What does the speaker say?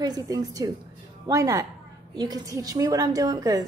Crazy things too. Why not? You can teach me what I'm doing because